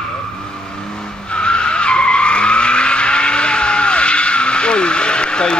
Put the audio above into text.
Oj,